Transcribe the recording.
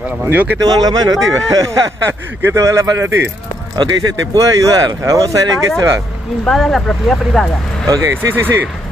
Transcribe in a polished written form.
Yo que te voy a dar la mano a ti. ¿Qué te voy a dar la mano a ti? Ok, dice, te puedo ayudar. Vamos a ver en qué se va. Invadas la propiedad privada. Ok, sí.